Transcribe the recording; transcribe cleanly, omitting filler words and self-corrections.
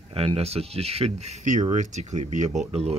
And as such, this should theoretically be about the low.